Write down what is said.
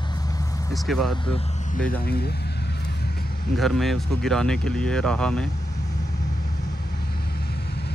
इसके बाद ले जाएंगे घर में उसको गिराने के लिए राहा में।